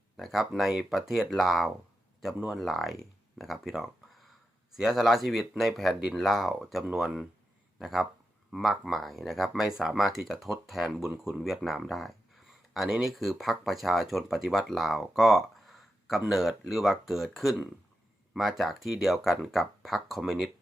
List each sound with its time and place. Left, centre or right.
0.2 s speech: centre